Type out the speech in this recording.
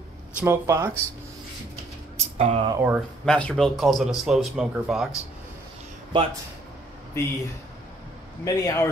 Smoke box, or Masterbuilt calls it a slow smoker box. But the many hours